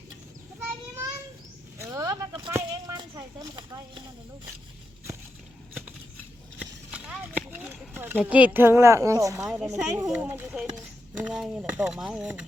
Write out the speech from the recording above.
ใส่พี่มัน เออ มันก็ไปเองมัน ใส่เส้นมันก็ไปเองมันเลยลูก แม่จีดถึงแล้ว ต่อไม้ได้ ใส่หูมันอยู่ใส่นี่ นี่ไง นี่แหละต่อไม้นี่